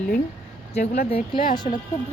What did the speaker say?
Building, যেগুলো দেখলে আসলে খুব।